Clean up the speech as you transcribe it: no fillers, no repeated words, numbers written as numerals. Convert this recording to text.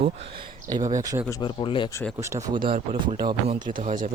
এইভাবে 121 বার পড়লে 121টা ফু দেওয়ার পরে ফুলটা অভিমন্ত্রিত হয়ে যাবে।